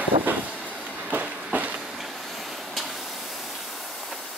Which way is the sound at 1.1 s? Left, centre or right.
Right.